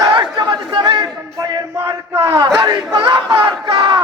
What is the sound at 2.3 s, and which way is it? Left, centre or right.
A man's voice, right.